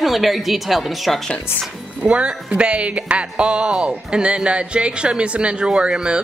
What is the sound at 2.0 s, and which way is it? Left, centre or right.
Speech, right.